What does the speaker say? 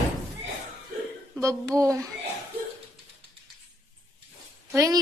Babbu.